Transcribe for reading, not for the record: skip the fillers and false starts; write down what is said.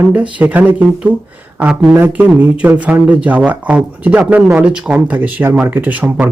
সেখানে কিন্তু আপনাকে মিউচুয়াল ফান্ডে যাওয়া, যদি আপনার নলেজ কম থাকে শেয়ার মার্কেটের সম্পর্কে।